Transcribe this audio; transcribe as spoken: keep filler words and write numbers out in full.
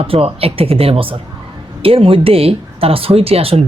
মাত্র এক থেকে দেড় বছর। এর মধ্যেই তারা ছয়টি আসন।